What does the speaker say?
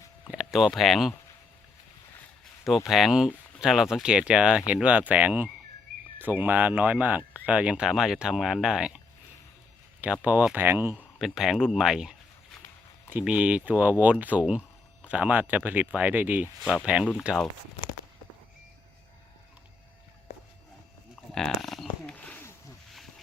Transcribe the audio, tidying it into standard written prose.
เนี่ยตัวแผง ถ้าเราสังเกตจะเห็นว่าแสง ส่งมาน้อยมาก ก็ยังสามารถจะทำงานได้ ครับเพราะว่าแผงเป็นแผงรุ่นใหม่ ที่มีตัวโวลต์สูง สามารถจะผลิตไฟได้ดีกว่าแผงรุ่นเก่า